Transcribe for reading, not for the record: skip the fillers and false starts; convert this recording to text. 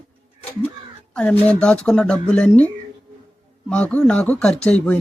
మేము దాచుకున్న డబ్బులన్నీ నాకు ఖర్చు అయిపోయింది.